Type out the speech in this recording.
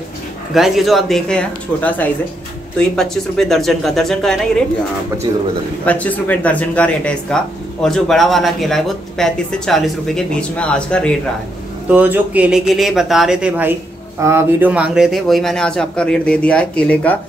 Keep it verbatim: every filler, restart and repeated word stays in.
Guys ये जो आप देख रहे हैं छोटा साइज है, तो ये पच्चीस रुपये दर्जन का, दर्जन का है ना ये रेट? ये हाँ, पच्चीस रुपये दर्जन का। पच्चीस रुपये दर्जन का रेट है इसका। और जो बड़ा वाला केला है वो पैंतीस से चालीस रुपये के बीच में आज का रेट रहा है। तो जो केले के लिए बता रहे थे भाई, आ, वीडियो मांग रहे थे, वही मैंने आज आपका रेट दे दिया है केले का।